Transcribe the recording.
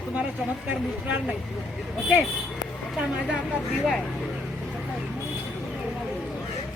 तुम्हाला चमत्कार दिसणार नाही. ओके, आता माझा हातात दिवा आहे.